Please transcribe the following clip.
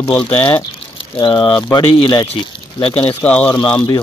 बोलते हैं बड़ी इलायची, लेकिन इसका और नाम भी।